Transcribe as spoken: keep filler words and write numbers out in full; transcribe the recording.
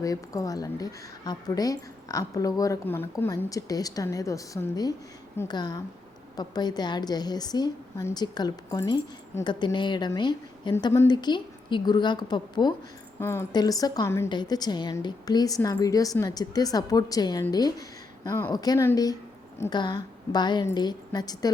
వేపుకోవాలండి. అప్పుడే ఆ పులగూరకు మనకు మంచి టేస్ట్ అనేది వస్తుంది. ఇంకా పప్పు అయితే యాడ్ చేసేసి మంచిగా కలుపుకొని ఇంకా తినేయడమే. ఎంతమందికి ఈ గురుగాకు పప్పు తెలుసో కామెంట్ అయితే చేయండి ప్లీజ్. నా వీడియోస్ నచ్చితే సపోర్ట్ చేయండి. ఓకేనండి, ఇంకా బాయ్ అండి. నచ్చితే.